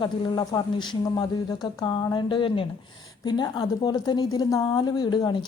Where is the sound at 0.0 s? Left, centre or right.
Centre.